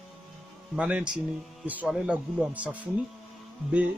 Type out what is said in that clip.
Mana ntrini iswala ilagulwa msafuni, be.